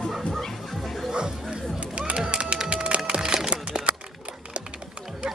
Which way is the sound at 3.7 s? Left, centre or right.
Right.